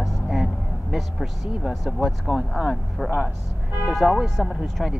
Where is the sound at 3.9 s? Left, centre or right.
Centre.